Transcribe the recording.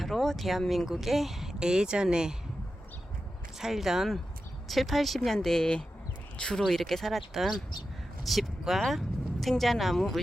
바로 대한민국의 예전에 살던 7, 80년대에 주로 이렇게 살았던 집과 탱자나무,